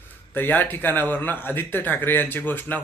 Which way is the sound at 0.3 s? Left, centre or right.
Left.